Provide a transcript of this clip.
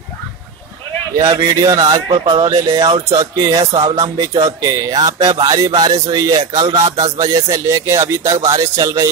यह video Nagpur Padoli layout चौक की है, स्वावलंबी चौक के। यहाँ पे भारी बारिश हुई है। कल रात 10 बजे से लेके अभी तक बारिश चल रही।